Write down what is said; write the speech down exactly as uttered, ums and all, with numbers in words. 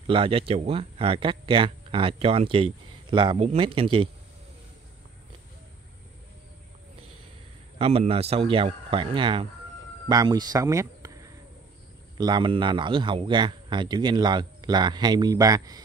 Là gia chủ à, cắt ra à, cho anh chị là bốn mét nha anh chị. À, mình à, sâu vào khoảng à, ba mươi sáu mét là mình à, nở hậu ra à, chữ L là hai mươi ba.